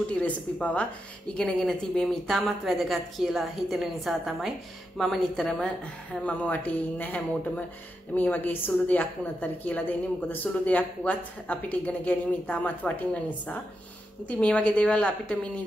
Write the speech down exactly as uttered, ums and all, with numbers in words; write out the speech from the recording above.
Recipe පවා ඉගෙනගෙන තිබීම ඉතාමත් වැදගත් කියලා හිතෙන නිසා තමයි මම නිතරම මම වටේ ඉන්න හැමෝටම මේ වගේ සුළු දෙයක් වුණත් හරි කියලා දෙන්නේ. මොකද සුළු දෙයක් වුවත් අපිට ඉගෙන ගැනීම ඉතාමත් වටින නිසා. ඉතින් මේ වගේ දේවල් අපිට මේ.